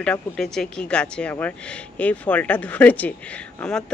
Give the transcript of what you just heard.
ফুটেছে কি গাছে, আমার এই ফলটা ধরেছে। আমার তো।